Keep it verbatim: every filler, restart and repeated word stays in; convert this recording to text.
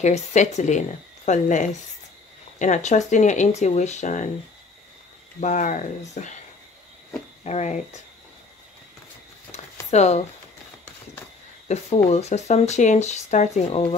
You're settling for less. You're not trusting your intuition. Bars. All right. So, the Fool. So some change starting over.